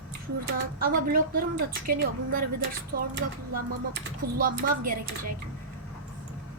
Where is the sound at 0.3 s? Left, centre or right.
Right.